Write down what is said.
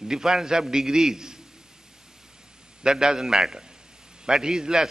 Difference of degrees, that doesn't matter. But he is lesser.